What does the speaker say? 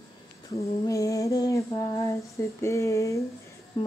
तू मेरे वास्ते।